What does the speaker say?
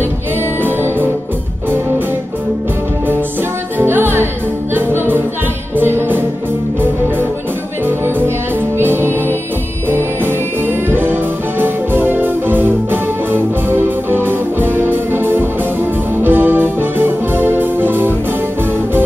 Again. Sure as the noise that flows I into when moving through Kashmir.